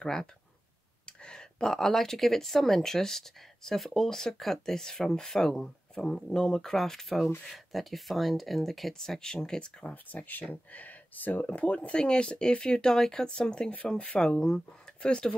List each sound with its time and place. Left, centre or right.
0.0 s speech: centre
10.5 s speech: left
11.4 s speech: left
14.4 s speech: centre